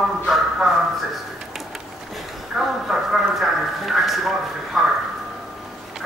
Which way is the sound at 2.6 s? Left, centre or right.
Centre.